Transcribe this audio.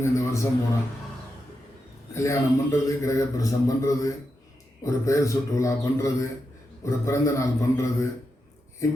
இந்த வருஷம் போகிறான். கல்யாணம் பண்ணுறது, கிரகப்பிரசம் பண்ணுறது, ஒரு பெயர் சுற்றுலா பண்ணுறது, ஒரு பிறந்த நாள் பண்ணுறது.